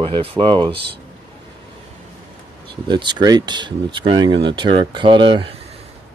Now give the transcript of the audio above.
Have flowers. So that's great, and it's growing in the terracotta.